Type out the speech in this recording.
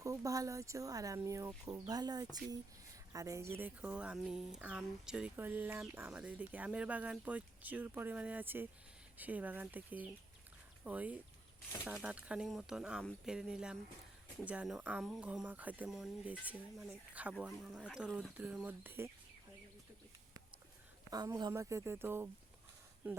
খুব ভালো আছো আর আমিও খুব ভালো আছি। আর এই যে দেখো, আমি আম চুরি করলাম। আমাদের এদিকে আমের বাগান প্রচুর পরিমাণে আছে। সেই বাগান থেকে ওই 7-8 খানিক মতন আম পেড়ে নিলাম। যেন আম ঘমা খাইতে মন গেছে, মানে খাবো আম ঘমা। এত রৌদ্রের মধ্যে আম ঘামা খেতে তো।